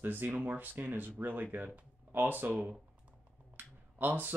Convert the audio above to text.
The Xenomorph skin is really good. Also,